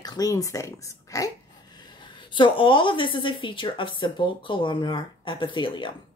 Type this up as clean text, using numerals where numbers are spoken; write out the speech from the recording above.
Cleans things, okay? So all of this is a feature of simple columnar epithelium.